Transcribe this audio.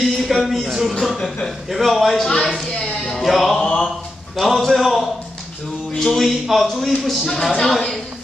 一跟 V 出有没有歪斜？歪斜。有。然后最后猪一哦，猪一不行啊，因为。